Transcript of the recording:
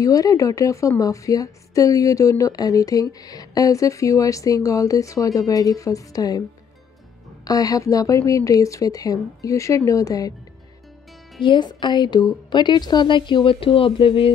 You are a daughter of a mafia, still you don't know anything, as if you are seeing all this for the very first time. I have never been raised with him. You should know that. Yes, I do, but it's not like you were too oblivious.